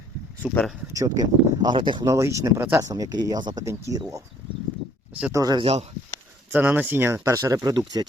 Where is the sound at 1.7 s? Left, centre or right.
Right.